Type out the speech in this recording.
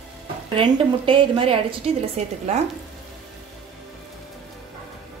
2 முட்டையை இது மாதிரி அடிச்சுட்டு இதில் சேர்த்துக்கலாம்.